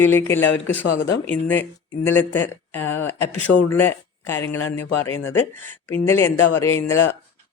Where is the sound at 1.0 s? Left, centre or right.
Centre.